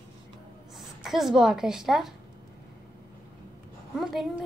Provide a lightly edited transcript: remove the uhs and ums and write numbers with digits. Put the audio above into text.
Kız bu arkadaşlar. Ama benim